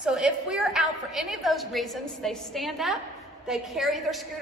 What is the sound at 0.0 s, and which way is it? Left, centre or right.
A woman's voice, centre.